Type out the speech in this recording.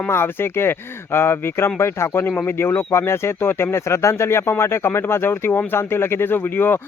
આવશે કે વિક્રમભાઈ ઠાકોરની મમ્મી દેવલોક પામ્યા છે, તો તેમને શ્રદ્ધાંજલિ આપવા માટે કમેન્ટમાં જરૂરથી ઓમ શાંતિ લખી દેજો. વિડીયો.